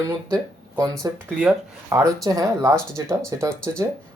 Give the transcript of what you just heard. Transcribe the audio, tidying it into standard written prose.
মধ্যে concept clear. আর হচ্ছে হ্যাঁ, লাস্ট যেটা, সেটা হচ্ছে যে